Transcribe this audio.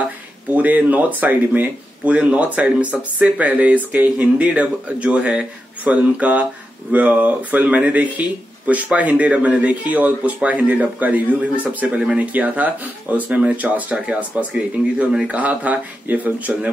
पूरे north side में सबसे पहले इसके हिंदी डब जो है फिल्म मैंने देखी, पुष्पा हिंदी डब मैंने देखी और पुष्पा हिंदी डब का रिव्यू भी सबसे पहले मैंने किया था और उसमें मैंने 4 स्टार के आसपास की रेटिंग दी थी और मैंने कहा था ये फिल्म चलने।